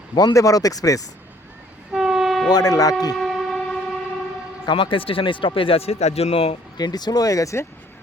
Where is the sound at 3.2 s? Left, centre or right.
Centre.